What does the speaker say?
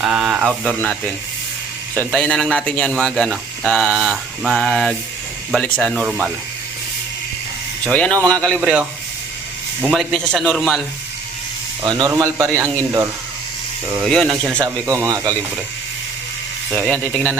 Outdoor natin. So antayin na lang natin yan magbalik sa normal. So ayan o mga kalibre oh. Bumalik na siya sa normal. Oh, normal pa rin ang indoor. So yun ang sinasabi ko mga kalibre. So ayan, titingnan.